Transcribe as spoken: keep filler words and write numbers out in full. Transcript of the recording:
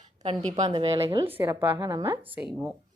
கண்டிப்பாக அந்த வேலைகள் சிறப்பாக நம்ம செய்வோம்.